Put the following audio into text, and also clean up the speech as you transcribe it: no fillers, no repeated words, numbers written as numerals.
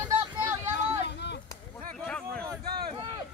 Up now, yellow.